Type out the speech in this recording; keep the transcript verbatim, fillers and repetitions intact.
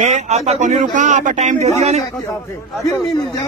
आपका कोनी रुका, आपका टाइम दे दिया नहीं। फिर नहीं मिल जाएगा।